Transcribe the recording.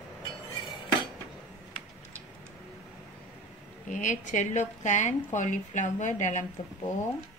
Okey, celupkan cauliflower dalam tepung.